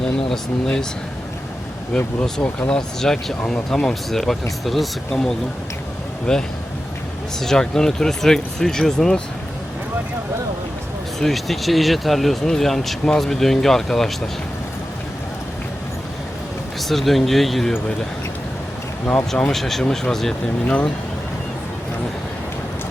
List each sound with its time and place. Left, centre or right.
0.0 s speech: centre
2.4 s speech: left
2.7 s speech: centre
11.2 s speech: centre
16.9 s speech: centre
19.3 s speech: centre